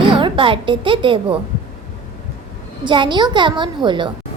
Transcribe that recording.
ওর বার্থডেতে দেব। জানিও কেমন হলো।